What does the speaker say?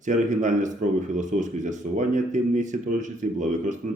Ця оригінальна спроба філософського з'ясування таємниці Троїці була використана.